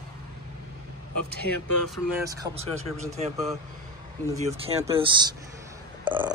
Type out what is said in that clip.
Of Tampa from there. There's a couple skyscrapers in Tampa, and the view of campus.